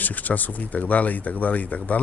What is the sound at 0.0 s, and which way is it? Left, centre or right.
Speech, left.